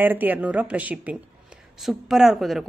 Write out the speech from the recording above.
1200 ரூபா plus shipping. சூப்பராக இருக்கும். இது.